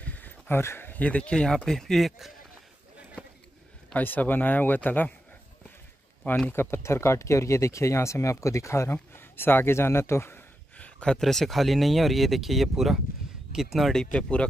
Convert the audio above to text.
और ये देखिए यहाँ पे भी एक ऐसा बनाया हुआ तालाब, पानी का पत्थर काट के। और ये देखिए यहाँ से मैं आपको दिखा रहा हूँ, इससे आगे जाना तो खतरे से खाली नहीं है। और ये देखिए ये पूरा कितना डीप है, पूरा।